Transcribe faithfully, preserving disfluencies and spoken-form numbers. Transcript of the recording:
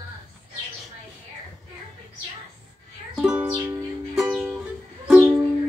Styling my hair. Hair with Jess. Hair New Pantene.